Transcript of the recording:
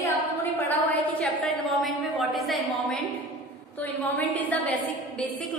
आप लोगों ने पढ़ा हुआ है कि चैप्टर एनवायरनमेंट में what is the environment. तो environment is the basic